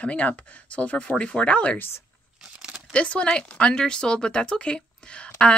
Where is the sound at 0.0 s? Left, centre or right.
Left.